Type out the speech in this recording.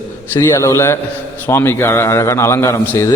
சிறிய அளவில் சுவாமிக்கு அழகான அலங்காரம் செய்து.